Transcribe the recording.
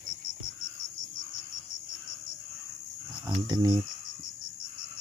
Alternate.